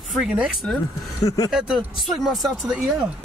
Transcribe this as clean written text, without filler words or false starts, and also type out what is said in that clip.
Freaking accident. Had to swing myself to the ER.